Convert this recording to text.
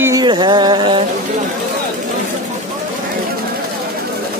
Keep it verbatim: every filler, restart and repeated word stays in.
भीड़ है।